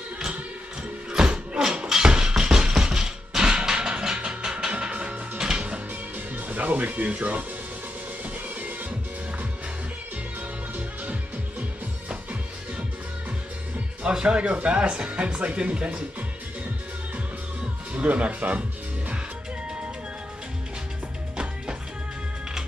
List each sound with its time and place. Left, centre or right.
1.1 s music: centre
6.1 s music: right
12.1 s music: right
14.0 s speech: centre
17.9 s speech: right